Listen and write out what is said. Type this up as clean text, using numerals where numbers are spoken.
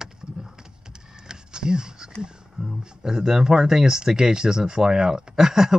But yeah, it's good. The important thing is the gauge doesn't fly out.